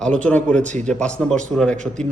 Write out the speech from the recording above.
আলোচনা করেছি যে 5 নম্বর সূরার 103।